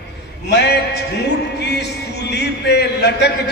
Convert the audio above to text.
मैं झूठ की सूली पे लटक।